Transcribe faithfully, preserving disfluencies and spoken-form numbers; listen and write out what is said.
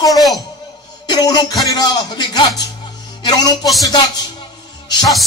Acolo era un om care era legat, era un om posedat. Șase.